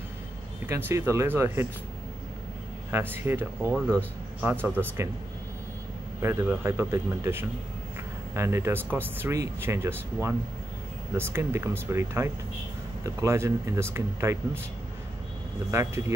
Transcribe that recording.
You can see the laser has hit all those parts of the skin where there were hyperpigmentation, and it has caused three changes. One, the skin becomes very tight, the collagen in the skin tightens, the bacteria